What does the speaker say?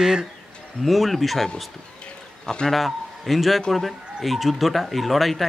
এর মূল বিষয়বস্তু। আপনারা এনজয় করবেন এই যুদ্ধটা, এই লড়াইটা।